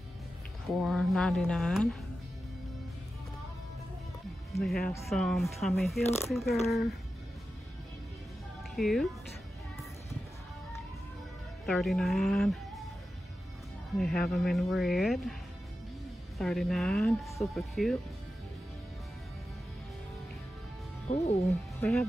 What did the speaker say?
$4.99. They have some Tommy Hilfiger. Cute. $39. They have them in red. $39. Super cute. Ooh, they have